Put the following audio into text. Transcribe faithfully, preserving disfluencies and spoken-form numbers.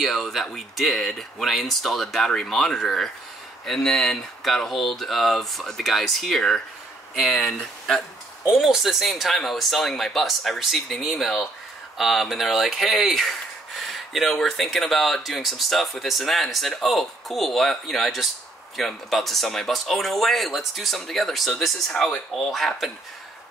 That we did when I installed a battery monitor and then got a hold of the guys here, and at almost the same time I was selling my bus, I received an email, um, and they're like, hey, you know, we're thinking about doing some stuff with this and that. And I said, oh, cool. Well, you know, I just, you know, I'm about to sell my bus. Oh, no way, let's do something together. So this is how it all happened.